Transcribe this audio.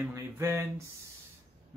Mga events.